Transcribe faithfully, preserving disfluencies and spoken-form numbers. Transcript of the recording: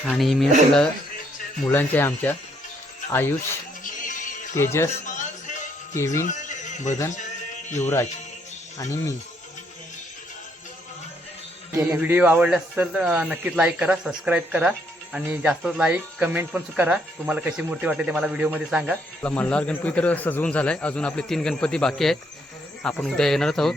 आणि मी सगळं मुलांच्या आहे आमच्या, आयुष, तेजस, केविन, बदन, युवराज आणि मी. व्हिडिओ आवडल्यास तर अ, नक्कीच लाईक करा, सबस्क्राईब करा आणि जास्त लाईक कमेंट पण करा. तुम्हाला कशी मूर्ती वाटते ते मला व्हिडिओमध्ये सांगा. आपला मल्हार गणपती तर सजवून झाला आहे, अजून आपले तीन गणपती बाकी आहेत. आपण उद्या येणारच आहोत.